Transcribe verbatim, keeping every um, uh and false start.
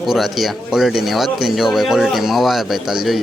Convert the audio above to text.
પૂરા થયા. ક્વોલિટીની વાત કરીને જો ભાઈ, ક્વોલિટી મવા ભાઈ તલ જોઈ.